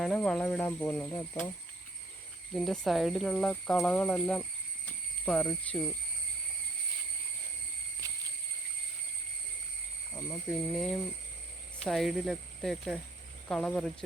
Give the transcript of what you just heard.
ആണ് വളമിടാൻ പോകുന്നത്. അപ്പോൾ ഇതിന്റെ സൈഡിലുള്ള കളകളെല്ലാം പറിച്ചു. അമ്മ പിന്നെയും സൈഡിലത്തെയൊക്കെ കള പറിച്ചു.